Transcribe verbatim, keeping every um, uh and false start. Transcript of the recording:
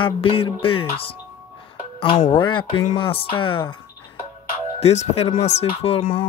I be the best. I'm rapping my style. This part of myself for my.